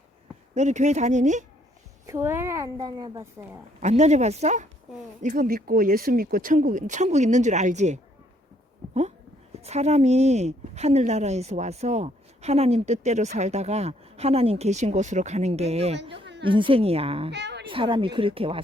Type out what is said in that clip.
너는 교회 다니니? 교회는 안 다녀봤어요. 안 다녀봤어? 네. 이거 믿고 예수 믿고 천국 있는 줄 알지? 어? 사람이 하늘나라에서 와서 하나님 뜻대로 살다가 하나님 계신 곳으로 가는 게 인생이야. 사람이 그렇게 와서.